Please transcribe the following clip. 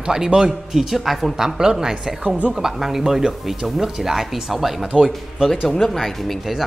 Thoại đi bơi thì chiếc iPhone 8 Plus này sẽ không giúp các bạn mang đi bơi được vì chống nước chỉ là IP67 mà thôi. Với cái chống nước này thì mình thấy rằng